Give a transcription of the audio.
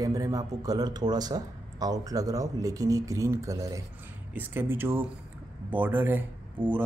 कैमरे में आपको कलर थोड़ा सा आउट लग रहा हो, लेकिन ये ग्रीन कलर है। इसका भी जो बॉर्डर है पूरा।